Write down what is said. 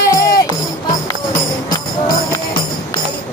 পাথরের নগরে।